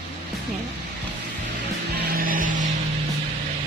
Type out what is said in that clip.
นี่